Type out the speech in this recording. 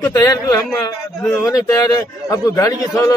तैयार हम होने तैयार है, आपको गाड़ी की सहूलत।